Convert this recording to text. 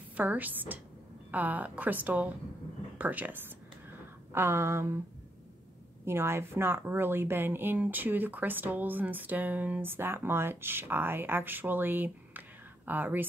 First crystal purchase. You know, I've not really been into the crystals and stones that much. I actually recently